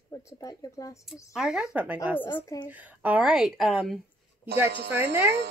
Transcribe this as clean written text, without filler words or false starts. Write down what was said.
What's about your glasses? I talked about my glasses. Oh, okay. All right. You got your sign there?